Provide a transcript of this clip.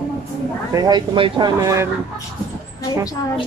Say hi to my channel. Hi, channel.